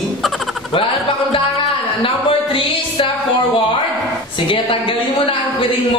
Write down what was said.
Wala na pakundangan. Number 3, step forward. Sige, tanggalin mo na ang piring mo.